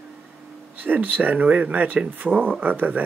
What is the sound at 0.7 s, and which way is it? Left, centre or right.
Speech, right.